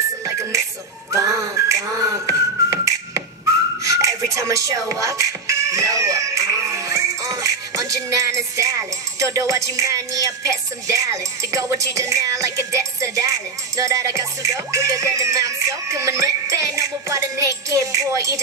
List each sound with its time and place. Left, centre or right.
0.2 s music: right
3.8 s speech: right